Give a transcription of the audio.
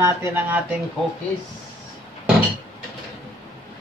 Natin ang ating cookies.